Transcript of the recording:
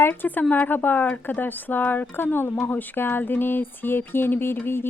Herkese merhaba arkadaşlar. Kanalıma hoş geldiniz. Yepyeni bir video.